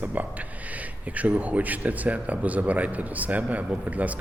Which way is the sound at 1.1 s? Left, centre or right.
Right.